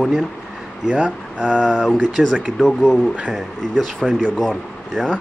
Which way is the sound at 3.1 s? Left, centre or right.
Centre.